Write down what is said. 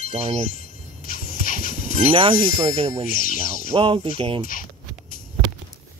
Darn it. Now he's only gonna win that now. Well, good game.